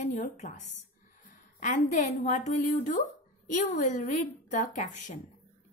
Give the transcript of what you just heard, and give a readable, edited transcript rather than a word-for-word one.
Your class. And then what will you do? You will read the caption.